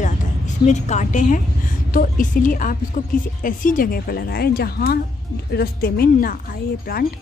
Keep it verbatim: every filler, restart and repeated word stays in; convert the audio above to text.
जाता है। इसमें कांटे हैं तो इसलिए आप इसको किसी ऐसी जगह पर लगाएं जहां रास्ते में ना आए ये प्लांट।